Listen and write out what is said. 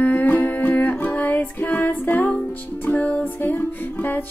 Her eyes cast down, she tells him that.